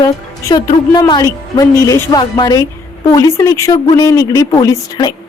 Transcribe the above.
शत्रुघ्न माळी व निलेश वाघमारे, पोलीस निरीक्षक, गुन्हे, निगडी पोलीस ठाणे.